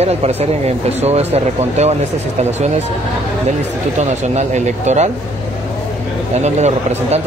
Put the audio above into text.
Al parecer empezó este reconteo en estas instalaciones del Instituto Nacional Electoral, en donde los representantes